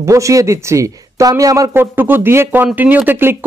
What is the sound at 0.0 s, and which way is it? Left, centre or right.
Speech, right.